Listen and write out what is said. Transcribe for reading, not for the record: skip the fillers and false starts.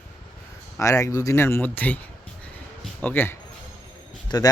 আর এক দুদিনের মধ্যেই। ওকে, তো।